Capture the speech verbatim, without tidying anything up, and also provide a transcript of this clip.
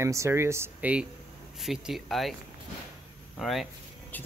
M Series eight fifty i. All right.